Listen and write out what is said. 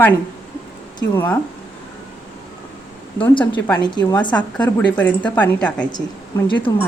पाणी किंवा 2 चमचे पाणी किंवा साखर बुडेपर्यंत पाणी टाकायचे, म्हणजे तुम्हाला.